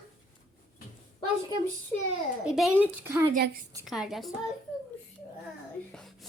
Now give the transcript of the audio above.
Başka bir şey. Biberini çıkaracağız. Başka bir şey.